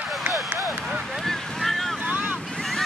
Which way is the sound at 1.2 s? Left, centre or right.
Centre.